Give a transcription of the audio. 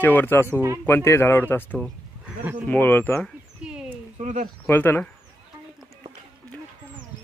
वरचा असो, कोणत्याही झाडावरचा असतो मोळ वळतो. हा वळतो ना.